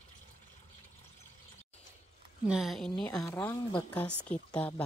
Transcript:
Nah, ini arang bekas kita.